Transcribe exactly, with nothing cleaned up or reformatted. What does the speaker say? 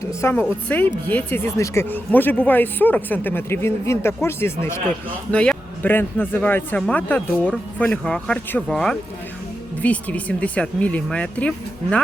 Саме оцей б'ється зі знижкою. Може, буває і сорок сантиметрів, він, він також зі знижкою. Но я... Бренд називається Матадор, фольга харчова, двісті вісімдесят міліметрів на